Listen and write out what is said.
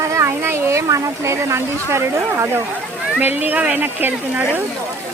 అయినా ఏం అనట్లేదు నందీశ్వరుడు. అదో మెల్లిగా వెనక్కి వెళ్తున్నాడు.